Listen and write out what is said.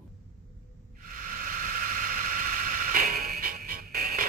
(no speech)